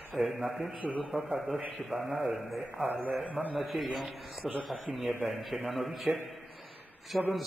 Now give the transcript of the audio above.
Na pierwszy rzut oka dość banalny, ale mam nadzieję, że takim nie będzie. Mianowicie chciałbym